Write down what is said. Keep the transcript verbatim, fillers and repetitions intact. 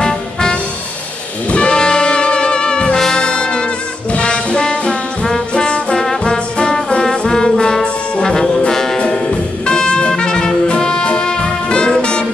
When the stars make you drool, just like Rastafari, that's amore. That's amore. When